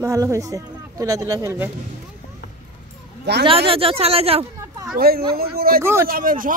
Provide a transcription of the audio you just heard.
ভালো হয়েছে, তুলা তুলা ফেলবে। যাও যাও যাও, চালা যাও। গুড।